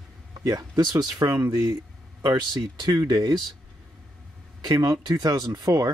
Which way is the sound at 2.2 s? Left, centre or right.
Right.